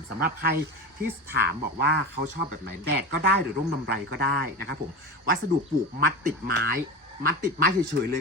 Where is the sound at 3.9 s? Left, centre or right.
Right.